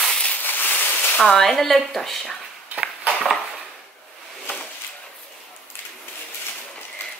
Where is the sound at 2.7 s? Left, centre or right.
Right.